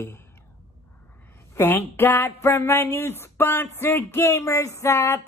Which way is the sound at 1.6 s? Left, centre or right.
Left.